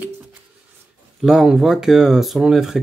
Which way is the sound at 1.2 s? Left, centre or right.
Centre.